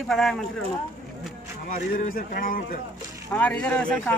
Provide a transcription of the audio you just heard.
प्रधानमंत्री रेणो। हमार रिजर्वेशन करणो। हमार रिजर्वेशन।